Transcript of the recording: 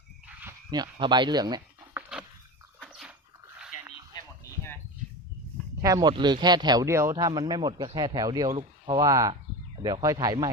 เนี่ยผ้าใบเหลืองเนี่ย แค่นี้แค่หมดนี้ใช่ไหม แค่หมดหรือแค่แถวเดียว ถ้ามันไม่หมดก็แค่แถวเดียวลูก เพราะว่าเดี๋ยวค่อยถ่ายใหม่